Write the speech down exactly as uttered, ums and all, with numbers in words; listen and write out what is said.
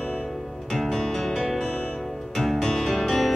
(no speech)